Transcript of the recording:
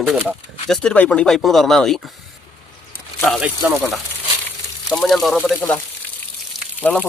ഉണ്ട് കണ്ടോ, ജസ്റ്റ് ഒരു പൈപ്പുണ്ട്. ഈ പൈപ്പ് ഒന്ന് തുറന്നാൽ മതി. ആ ഗൈസ്, ഇതാ നോക്കണ്ട, സംഭവം ഞാൻ തുറന്നപ്പോഴത്തേക്ക് എന്താ വെള്ളം.